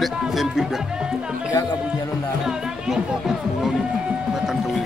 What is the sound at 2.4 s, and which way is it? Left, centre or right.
Music, centre.